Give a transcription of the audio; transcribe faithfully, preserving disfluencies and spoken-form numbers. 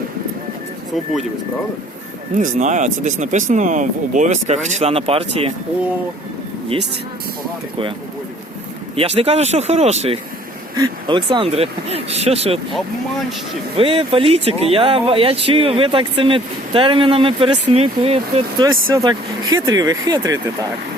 Свободівець, правда? Не знаю, а це десь написано в обов'язках члена партії. О, Есть такое? Я ж не кажу, що хороший. Олександре, що ж ви? Обманщик. Ви політики, я, я чую, ви так цими термінами пересмикуєте, то все так. Хитрі ви, хитрі ти так.